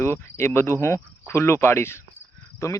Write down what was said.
એ બધું હું ખુલ્લું પાડીશ. તો.